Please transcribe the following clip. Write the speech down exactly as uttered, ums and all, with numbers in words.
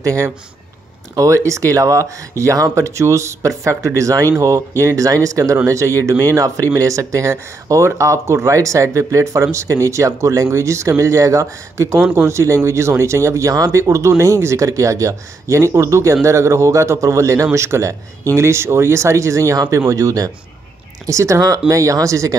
हैं। और इसके अलावा यहाँ पर choose perfect design हो, यानी डिज़ाइन इसके अंदर होना चाहिए। डोमेन आप फ्री में ले सकते हैं। और आपको राइट साइड पे प्लेटफॉर्म्स के नीचे आपको लैंग्वेजेस का मिल जाएगा कि कौन कौन सी लैंग्वेजेस होनी चाहिए। अब यहाँ पे उर्दू नहीं जिक्र किया गया, यानी उर्दू के अंदर अगर होगा तो अप्रूवल लेना मुश्किल है। इंग्लिश और ये सारी चीज़ें यहाँ पे मौजूद हैं। इसी तरह मैं यहाँ से इसे।